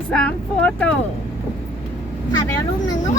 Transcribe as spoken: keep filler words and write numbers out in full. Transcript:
สาม photo. ถ่ายไปแล้วรูปหนึ่ง.